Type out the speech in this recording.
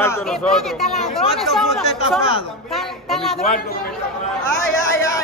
Nosotros. ¿Cuánto fue usted estafado? Ay, ay, ay.